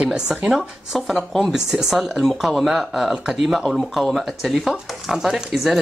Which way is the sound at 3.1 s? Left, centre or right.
Centre.